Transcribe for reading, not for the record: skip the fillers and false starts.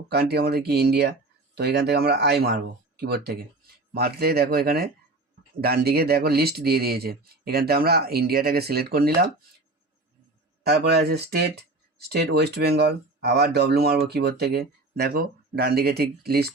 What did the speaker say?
Country আমাদের কি India. তো এখান থেকে আমরা আই মারবো কিবোর্ড থেকে। মারতে দেখো এখানে ডান দিকে দেখো লিস্ট দিয়ে দিয়েছে, এখান থেকে আমরা ইন্ডিয়াটাকে সিলেক্ট করে নিলাম। তারপরে আছে স্টেট, স্টেট ওয়েস্ট বেঙ্গল, আবার ডব্লু মারবো কিবোর্ড থেকে। দেখো ডান দিকে ঠিক লিস্ট।